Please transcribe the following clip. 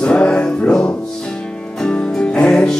Zwei Platz. Ein.